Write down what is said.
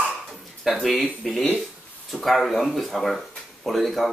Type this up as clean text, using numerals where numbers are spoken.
That we believe to carry on with our political